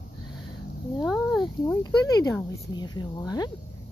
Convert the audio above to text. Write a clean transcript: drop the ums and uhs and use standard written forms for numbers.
Yeah, you can lay down with me if you want.